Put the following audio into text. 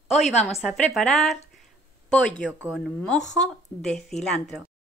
Hoy vamos a preparar pollo con mojo de cilantro.